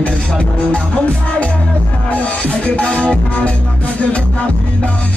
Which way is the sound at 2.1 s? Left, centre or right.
Left.